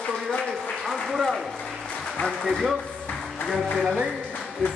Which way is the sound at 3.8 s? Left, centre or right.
Centre.